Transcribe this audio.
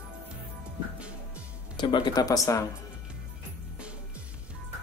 Coba kita pasang.